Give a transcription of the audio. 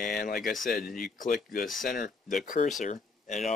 And like I said, you click the center, the cursor, and it